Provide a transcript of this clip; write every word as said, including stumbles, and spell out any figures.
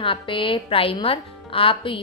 यहाँ पे प्राइमर, आप